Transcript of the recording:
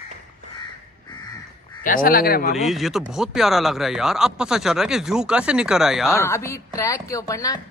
कैसा लग रहा है मामू? ये तो बहुत प्यारा लग रहा है यार। अब पता चल रहा है कि व्यू कैसे निकल रहा है यार। हाँ, अभी ट्रैक के ऊपर ना।